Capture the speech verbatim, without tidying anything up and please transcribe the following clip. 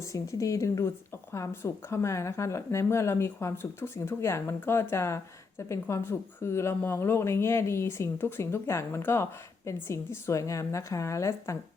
สิ่งที่ดีดึงดูดความสุขเข้ามานะคะ ในเมื่อเรามีความสุขทุกสิ่งทุกอย่างมันก็จะจะเป็นความสุขคือเรามองโลกในแง่ดีสิ่งทุกสิ่งทุกอย่างมันก็เป็นสิ่งที่สวยงามนะคะ และต่าง